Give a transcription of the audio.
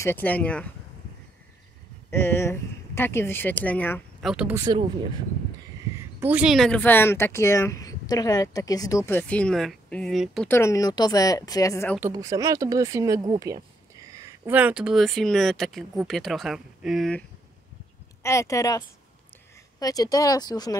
Wyświetlenia. Takie wyświetlenia. Autobusy również. Później nagrywałem takie trochę takie z dupy filmy, półtoraminutowe przejazdy z autobusem, ale to były filmy głupie. Uważam, to były filmy takie głupie trochę. Ale teraz, słuchajcie, teraz już.